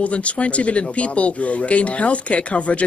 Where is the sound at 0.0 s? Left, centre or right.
Left.